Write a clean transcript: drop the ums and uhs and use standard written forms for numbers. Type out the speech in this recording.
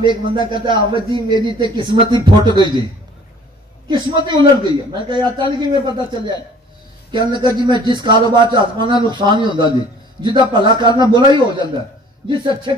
एक बंदा कहता है, हाफिज जी, मेरी ते किस्मत ही फुट गई जी, किस्मत ही उलट गई है। मैं कहा, यार, ਤੈਨੂੰ ਕਿਵੇਂ ਪਤਾ ਚੱਲਿਆ? कहने लगा, जी, मैं जिस कारोबार च हੱਥ ਪਾਣਾ, नुकसान ही होंदा जी, ਜਿਹਦਾ ਭਲਾ ਕਰਨਾ, बुरा ही हो जाता, जिस अच्छे।